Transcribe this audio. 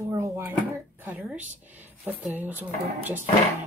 Floral wire cutters, but those will work just fine.